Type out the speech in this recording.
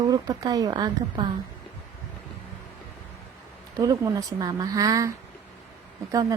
Tulog pa tayo, aga pa. Tulog muna si Mama, ha? Ikaw na.